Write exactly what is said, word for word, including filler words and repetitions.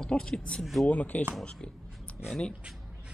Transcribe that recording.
الموتور تيتسد هو، ما كاينش مشكل يعني.